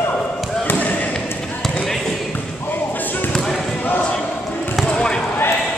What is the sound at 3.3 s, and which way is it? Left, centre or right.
Basketball bounce, centre.